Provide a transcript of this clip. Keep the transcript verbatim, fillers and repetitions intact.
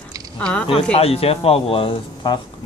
啊，因为 OK。他以前放过，他。